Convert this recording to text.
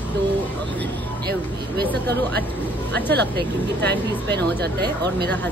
तो वैसा करो, अच्छा लगता है क्योंकि टाइम भी स्पेंड हो जाता है और मेरा।